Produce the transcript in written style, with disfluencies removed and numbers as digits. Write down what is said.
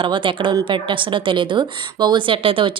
తర్వాత ఎక్కడ పెట్టేస్తాడో తెలియదు. బౌల్ సెట్ అయితే.